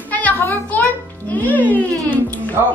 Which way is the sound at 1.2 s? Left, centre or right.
Left.